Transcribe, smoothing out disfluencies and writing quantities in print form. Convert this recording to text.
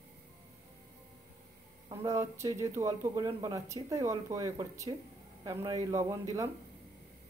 আমরা হচ্ছে যেহেতু অল্প পরিমাণ বানাচ্ছি তাই অল্প এ করছি। আমরা এই লবণ দিলাম।